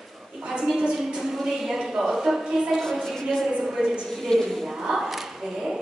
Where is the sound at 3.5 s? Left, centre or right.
Centre.